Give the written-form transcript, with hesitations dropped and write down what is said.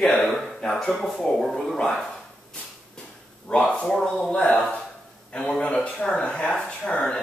Together, now triple forward with the right. Rock forward on the left, and we're going to turn a half turn.